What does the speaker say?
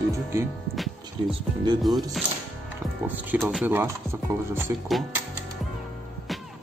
Vídeo aqui, tirei os prendedores, já posso tirar os elásticos, a cola já secou.